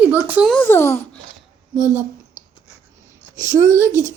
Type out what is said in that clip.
Baksanıza. Valla. Şöyle git.